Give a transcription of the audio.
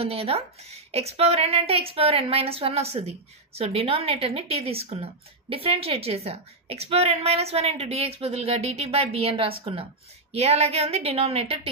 ఉంది కదా, X power ఎన్ అంటే x power n minus one వస్తుంది. సో డినామినేటర్ని టీ తీసుకున్నాం, డిఫరెన్షియేట్ చేసా. X power n minus one into dx బదులుగా DT by B అని రాసుకున్నాం. ఏ అలాగే ఉంది, డినామినేటర్ టీ.